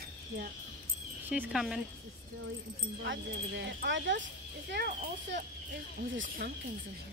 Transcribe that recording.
Yeah. She's coming. She's still eating some bugs over there. Are those? Is there also? Oh, there's pumpkins in here.